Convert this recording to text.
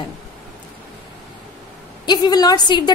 If you will not see the